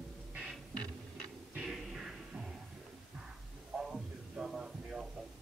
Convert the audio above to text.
All Russia's gone out in the open.